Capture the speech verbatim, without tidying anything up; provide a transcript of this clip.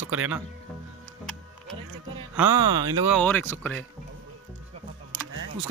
चक्कर है ना। हाँ, इन लोगों का और एक चक्कर है। उसका।